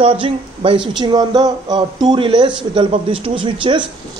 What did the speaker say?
Charging by switching on the two relays with the help of these two switches.